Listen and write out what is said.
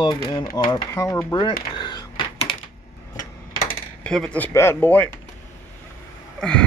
Plug in our power brick. Pivot this bad boy.